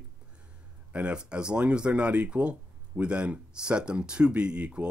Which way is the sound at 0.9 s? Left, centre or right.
Right.